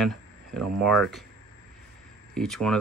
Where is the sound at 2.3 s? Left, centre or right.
Centre.